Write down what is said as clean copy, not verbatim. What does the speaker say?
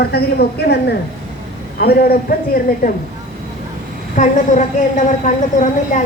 പ്രവർത്തകരുമൊക്കെ വന്ന് അവരോടൊപ്പം ചേർന്നിട്ടും കണ്ണ് തുറക്കേണ്ടവർ കണ്ണ് തുറന്നില്ല.